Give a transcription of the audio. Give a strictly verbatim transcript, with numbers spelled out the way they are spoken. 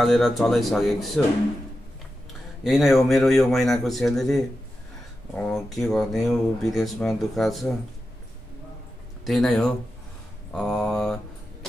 निकालेर चलाइसकेको छु। यही नै हो मेरो यो महिनाको स्यालेरी। के गर्ने हो, विदेशमा दुःख छ, त्यही नै हो।